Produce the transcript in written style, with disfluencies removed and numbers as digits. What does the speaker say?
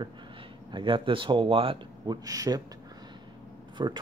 I got this whole lot shipped for